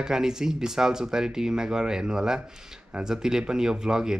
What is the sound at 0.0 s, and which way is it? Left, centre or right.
Speech, centre.